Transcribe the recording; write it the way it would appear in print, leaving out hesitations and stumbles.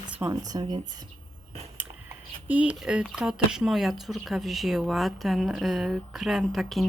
Słońcem, więc. I to też moja córka wzięła, ten krem taki.